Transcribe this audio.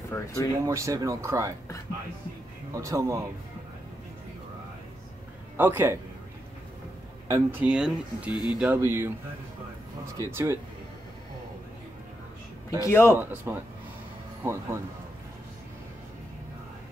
Three. One more sip and I'll cry. I'll tell Mom. Okay. MTN DEW. Let's get to it. Pinky up. That's not. Hold on, hold on.